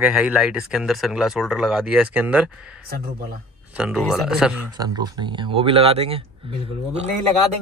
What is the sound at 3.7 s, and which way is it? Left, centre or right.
Speech, centre.